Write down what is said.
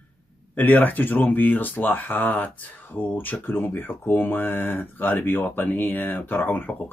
اللي راح تجرون به إصلاحات وتشكلون به حكومة غالبية وطنية وترعون حقوق.